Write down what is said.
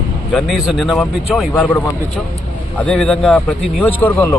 Gunnies నిన్న పంపించాం, ఇవాళ కూడా పంపించాం. అదేవిధంగా ప్రతి నియోజకవర్గంలో.